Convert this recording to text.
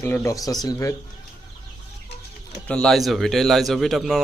হলো ডক্সাসিলভেট, আপনার লাইজোভিট। এই লাইজোভিট আপনার